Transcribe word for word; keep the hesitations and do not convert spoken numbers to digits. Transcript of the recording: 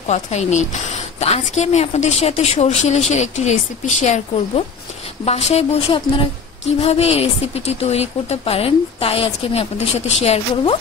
কথাই নেই। তো আজকে আমি আপনাদের সাথে সরষে ইলিশের একটি রেসিপি শেয়ার করব। বাসায় বসে আপনারা কিভাবে এই রেসিপিটি তৈরি করতে পারেন তাই আজকে আমি আপনাদের সাথে শেয়ার করব।